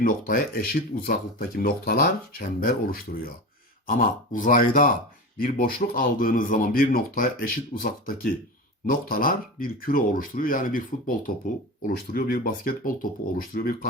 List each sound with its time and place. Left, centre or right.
0.0 s speech: left